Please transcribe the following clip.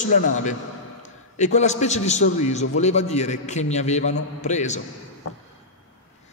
Sulla nave, e quella specie di sorriso voleva dire che mi avevano preso.